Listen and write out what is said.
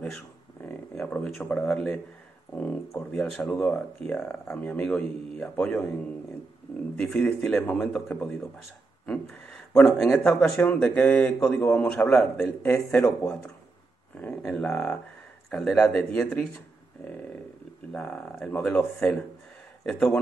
Eso. Aprovecho para darle un cordial saludo aquí a mi amigo y apoyo en difíciles momentos que he podido pasar. Bueno, en esta ocasión, ¿de qué código vamos a hablar? Del E04, en la caldera de Dietrich, el modelo Cena. Esto, bueno,